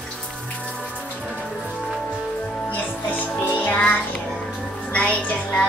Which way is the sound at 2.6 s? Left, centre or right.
Left.